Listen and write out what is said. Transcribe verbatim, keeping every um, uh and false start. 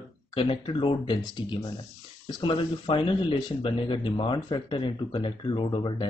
Connected load density given है। इसका मतलब जो फाइनल रिलेशन बनेगा, demand factor into connected load over।